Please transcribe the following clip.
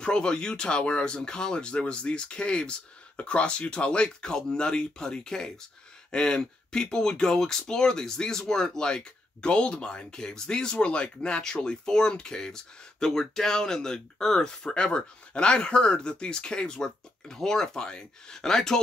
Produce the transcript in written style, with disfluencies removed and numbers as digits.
Provo, Utah, where I was in college, there was these caves across Utah Lake called Nutty Putty Caves. And people would go explore these. These weren't like gold mine caves. These were like naturally formed caves that were down in the earth forever. And I'd heard that these caves were horrifying. And I told